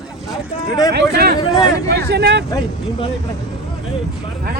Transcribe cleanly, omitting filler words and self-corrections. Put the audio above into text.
Ready, position.